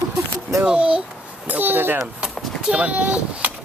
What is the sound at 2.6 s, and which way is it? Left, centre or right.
Speech, centre.